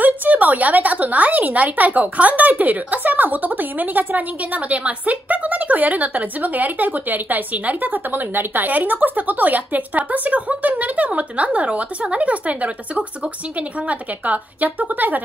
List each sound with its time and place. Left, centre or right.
0.0 s a woman's voice: right